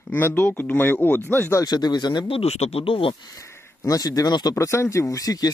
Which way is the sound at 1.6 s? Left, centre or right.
Left.